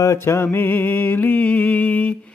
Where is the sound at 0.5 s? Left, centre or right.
Left.